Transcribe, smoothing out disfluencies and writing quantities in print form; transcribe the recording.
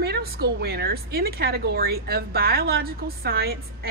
Middle school winners in the category of Biological Science